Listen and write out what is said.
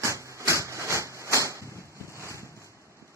(no speech)